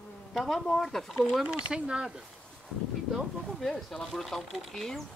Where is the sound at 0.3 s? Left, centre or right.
Centre.